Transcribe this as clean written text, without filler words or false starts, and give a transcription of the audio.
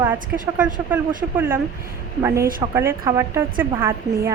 আজকে সকাল সকাল বসে পড়লাম, মানে সকালের খাবারটা হচ্ছে ভাত নিয়ে।